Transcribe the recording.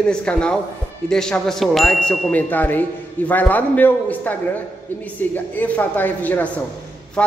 Nesse canal e deixava seu like, seu comentário aí. E vai lá no meu Instagram e me siga, Efatá Refrigeração.